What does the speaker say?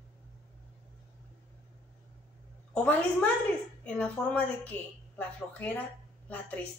O vales madres, en la forma de que la flojera, la tristeza.